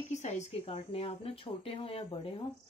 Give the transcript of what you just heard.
एक ही साइज के काटने हैं आपने, छोटे हो या बड़े हो।